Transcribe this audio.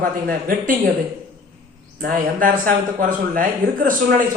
பார்த்தீங்கன்னா வெட்டிங் அது. நான் எந்த அரசாங்கத்தை குறை சொல்ல, இருக்கிற சூழ்நிலை.